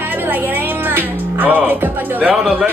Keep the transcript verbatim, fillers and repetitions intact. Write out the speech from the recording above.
Like it ain't mine. I don't Oh, pick up like the that was the